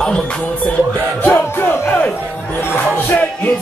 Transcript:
I'ma go to the back. Jump, jump, hey. Shake it.